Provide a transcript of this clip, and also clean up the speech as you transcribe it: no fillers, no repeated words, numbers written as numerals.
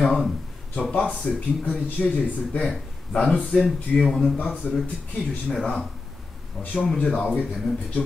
저 박스 빈칸이 취해져 있을 때 나눗셈 뒤에 오는 박스를 특히 조심해라. 시험 문제 나오게 되면 배점.